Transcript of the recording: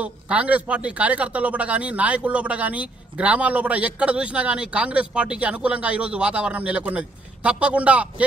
Congress party కార్యకర్తల లోపల కానీ, నాయకుల లోపల కానీ, గ్రామాల లోపల ఎక్కడ చూసినా కానీ కాంగ్రెస్ పార్టీకి అనుకూలంగా ఈరోజు వాతావరణం నెలకొన్నది. తప్పకుండా.